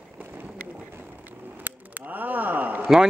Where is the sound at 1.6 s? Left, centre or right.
Right.